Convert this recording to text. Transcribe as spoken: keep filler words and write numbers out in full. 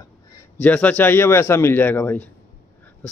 जैसा चाहिए वैसा मिल जाएगा भाई।